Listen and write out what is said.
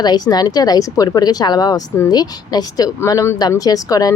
Rice నానితే rice పొడి పొడిగా చాలా బాగా వస్తుంది. నెక్స్ట్ మనం దమ్ చేసుకోవడానికి.